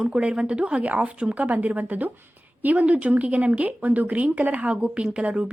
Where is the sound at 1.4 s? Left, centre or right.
Right.